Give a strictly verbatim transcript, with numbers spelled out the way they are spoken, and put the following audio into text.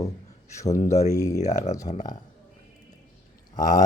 সুন্দরীর আরাধনা। আর।